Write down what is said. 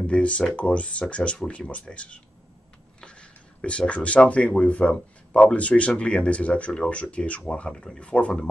This caused successful hemostasis. This is actually something we've published recently, and this is actually also case 124 from the